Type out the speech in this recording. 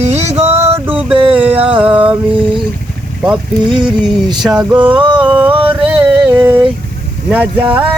গো ডুবে আমি পাপিরি সাগরে, না।